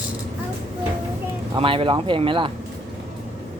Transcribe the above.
เอาไม้ไปร้องเพลงไหมล่ะ?